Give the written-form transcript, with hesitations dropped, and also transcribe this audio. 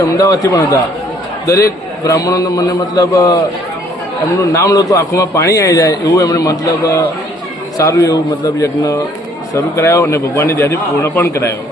અમદાવાદથી પણ હતા. દરેક બ્રાહ્મણોને મને મતલબ એમનું નામ લો તો આંખોમાં પાણી આવી જાય એવું એમણે મતલબ સારું એવું મતલબ યજ્ઞ શરૂ કરાયો અને ભગવાનની દયાથી પૂર્ણ પણ કરાયો.